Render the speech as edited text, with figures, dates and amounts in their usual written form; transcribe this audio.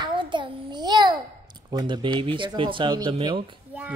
Out the milk. When the baby spits out the milk? Yeah.